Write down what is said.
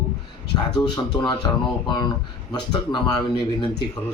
સાધુ સંતોના ચરણો પણ મસ્તક નમાવીને વિનંતી કરું.